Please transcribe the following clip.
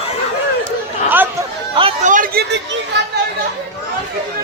আর তোমার কি কি কান্না?